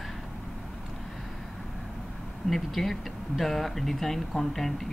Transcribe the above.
Navigate the design content.